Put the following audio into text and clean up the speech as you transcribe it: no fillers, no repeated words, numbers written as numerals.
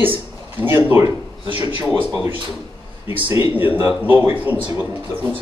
Здесь не 0. За счет чего у вас получится x среднее на новой функции, вот на функции.